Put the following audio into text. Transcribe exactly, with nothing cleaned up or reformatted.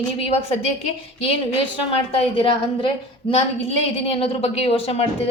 ನೀವು ಇವಾಗ ಸದ್ಯಕ್ಕೆ ಏನು ಯೋಚನೆ ಮಾಡ್ತಾ ಇದ್ದೀರಾ ಅಂದರೆ, ನಾನು ಇಲ್ಲೇ ಇದ್ದೀನಿ ಅನ್ನೋದ್ರ ಬಗ್ಗೆ ಯೋಚನೆ ಮಾಡ್ತಿದ್ದೀರಾ.